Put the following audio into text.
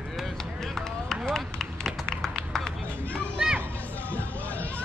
Yes. 1.